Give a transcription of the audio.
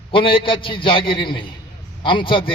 कोणा एकाची जागिरी नाही. आमचा.